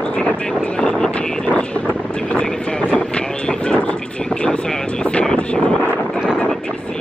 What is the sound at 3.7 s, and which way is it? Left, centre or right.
Vehicle, left.